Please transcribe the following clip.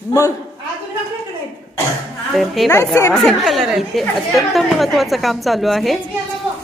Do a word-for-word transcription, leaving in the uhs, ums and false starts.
मग तर हे बघा, इथे अत्यंत महत्त्वाचं काम चालू आहे.